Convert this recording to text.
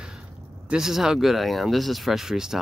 This is how good I am. This is Fresh Freestyle.